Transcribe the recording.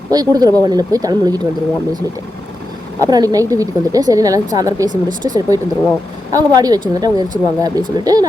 போய் கொடுக்குற பவானியில் போய் தலை முழுகிட்டு வந்துடுவோம் அப்படின்னு சொல்லிட்டு. அப்புறம் அன்றைக்கி நைட்டு வீட்டுக்கு வந்துட்டு சரி நல்லா சாயந்தரம் பேசி முடிச்சுட்டு சரி போயிட்டு வந்துடுவோம், அவங்க பாடி வச்சுருந்துட்டு அவங்க எரிச்சிருவாங்க அப்படின்னு சொல்லிட்டு.